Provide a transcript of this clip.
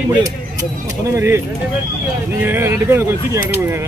முடியாது. சொன்ன மாதிரி நீங்கள் ரெண்டு பேரும் கொஞ்சம் தூக்கி.